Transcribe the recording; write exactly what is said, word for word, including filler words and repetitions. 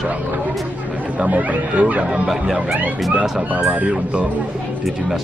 Nah, kita mau bantu karena mbaknya nggak mau pindah, saya tawari untuk di dinas.